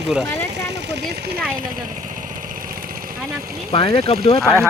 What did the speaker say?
मला चहा नको, देस तिला आईला जरा. आणि आपली पाण्याचा कप धुवा. पाणी.